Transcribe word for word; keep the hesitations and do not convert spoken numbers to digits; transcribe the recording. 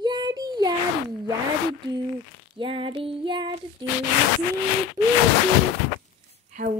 Yada yada yada do, yada yada do, it's me, Boo. How